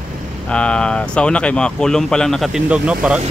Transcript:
Sa una kay mga kulom pa lang nakatindog, no, para.